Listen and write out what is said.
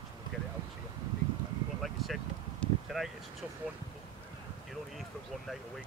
We'll get it out to you. But like I said, tonight it's a tough one. But you're only here for one night a week.